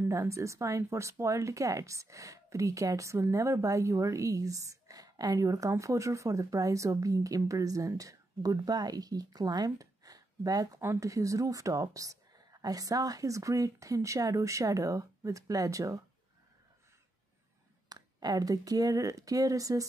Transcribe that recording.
Abundance is fine for spoiled cats. Free cats will never buy your ease and your comforter for the price of being imprisoned. Goodbye. He climbed back onto his rooftops. I saw his great thin shadow shudder with pleasure at the carelessness.